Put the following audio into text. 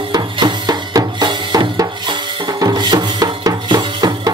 (no speech)